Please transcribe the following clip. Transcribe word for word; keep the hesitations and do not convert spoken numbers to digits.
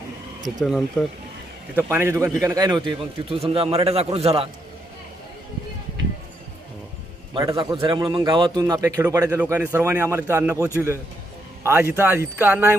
त्याच्यानंतर? तिथं पाण्याचे दुकान ठिकाण काही नव्हते. मग तिथून समजा मराठ्याचा आक्रोश झाला. मराठ्याचा आक्रोश झाल्यामुळे मग गावातून आपल्या खेडोपाड्याच्या लोकांनी सर्वांनी आम्हाला तिथं अन्न पोहोचवलं. आज इथं आज इतकं अन्न आहे.